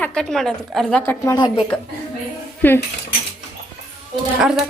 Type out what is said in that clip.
Cut ಮಾಡೋದು, ಅರ್ಧ cut ಮಾಡಿ ಹಾಕ್ಬೇಕು. ಅರ್ಧ.